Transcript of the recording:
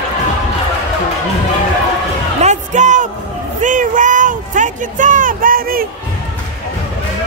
Let's go, Zero. Take your time, baby.